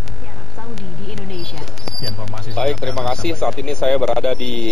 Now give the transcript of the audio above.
Arab Saudi di Indonesia. Baik, terima kasih. Saat ini saya berada di